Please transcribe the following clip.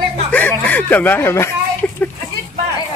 จำได้จำได้